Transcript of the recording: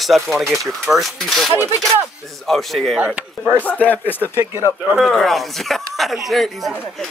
Step, you want to get your first piece of wood. How do you pick it up? This is, oh shit, yeah, right. First step is to pick it up from the ground. It's very easy.